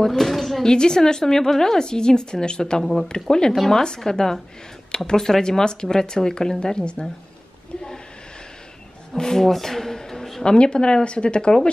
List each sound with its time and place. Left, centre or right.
0.2 s a woman's voice: centre
0.7 s a woman's voice: centre
2.8 s a woman's voice: centre
3.3 s a woman's voice: centre
9.1 s a sound: centre
10.4 s speech: left